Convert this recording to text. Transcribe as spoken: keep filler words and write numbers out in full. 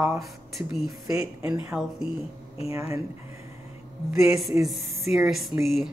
Off to be fit and healthy, and this is seriously